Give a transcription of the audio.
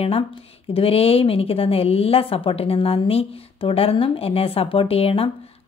ഇതുവരെയും എനിക്ക് തന്ന എല്ലാ സപ്പോർട്ടിനും നന്ദി. തുടർന്നും എന്നെ സപ്പോർട്ട് ചെയ്യണം.